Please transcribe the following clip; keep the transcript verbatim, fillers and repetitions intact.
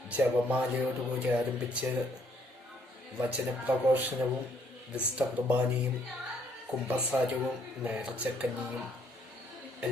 ജപമാലയോടുകൂടി ആരംഭിച്ച് വചനപ്രഘോഷണവും വിശുദ്ധ കുർബാനയും കുമ്പസാരവും നേർച്ചക്കഞ്ഞിയും.